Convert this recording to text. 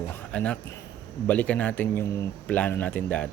Anak, balikan natin yung plano natin dati.